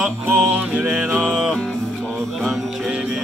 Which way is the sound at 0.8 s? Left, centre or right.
Right.